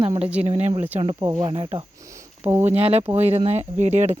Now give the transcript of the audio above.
നമ്മുടെ ജിനുവിനെയും വിളിച്ചുകൊണ്ട് പോവുകയാണ് കേട്ടോ. അപ്പോൾ ഊഞ്ഞാലെ പോയിരുന്ന് വീഡിയോ എടുക്കാൻ.